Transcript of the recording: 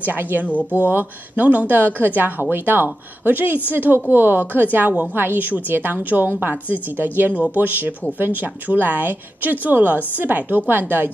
家腌萝卜，浓浓的客家好味道。而这一次透过客家文化艺术节当中，把自己的腌萝卜食谱分享出来，制作了400多罐的。